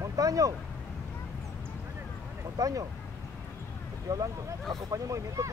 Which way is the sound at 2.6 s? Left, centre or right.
Right.